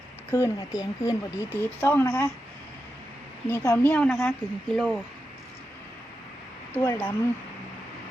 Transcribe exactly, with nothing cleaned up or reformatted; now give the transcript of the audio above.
คืนค่ะเตียงคืนพอดีตีบซ่องนะคะ นี่ข้าวเหนียวนะคะกึ่งกิโล ตัวดำ